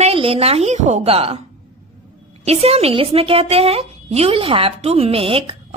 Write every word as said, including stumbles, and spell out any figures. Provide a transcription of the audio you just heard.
लेना ही होगा। इसे हम इंग्लिश में कहते हैं you will have to make.